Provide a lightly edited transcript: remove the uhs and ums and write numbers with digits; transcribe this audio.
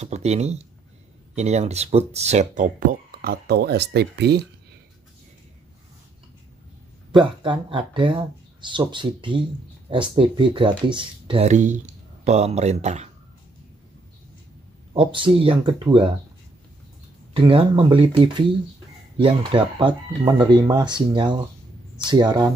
Seperti ini. Ini yang disebut set top box atau STB. Bahkan ada subsidi STB gratis dari pemerintah. Opsi yang kedua, dengan membeli TV yang dapat menerima sinyal siaran.